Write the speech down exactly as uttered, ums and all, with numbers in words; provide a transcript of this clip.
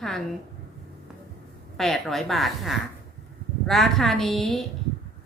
พันแปดร้อย บาทค่ะ ราคานี้